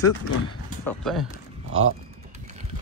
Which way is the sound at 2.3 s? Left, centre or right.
Right.